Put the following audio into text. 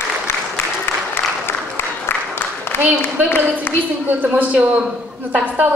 Ми вибрали цю пісеньку, тому що так сталося.